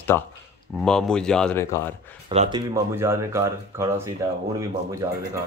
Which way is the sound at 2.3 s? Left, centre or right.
Centre.